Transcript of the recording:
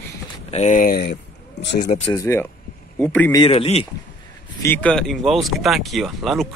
Não sei se dá pra vocês verem, ó. O primeiro ali fica igual os que tá aqui, ó. Lá no